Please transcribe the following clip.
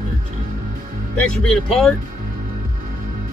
Thanks for being a part.